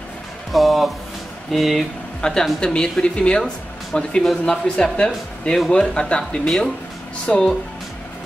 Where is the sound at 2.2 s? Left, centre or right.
Centre.